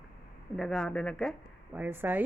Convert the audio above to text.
എന്റെ ഗാർഡനൊക്കെ വയസ്സായി.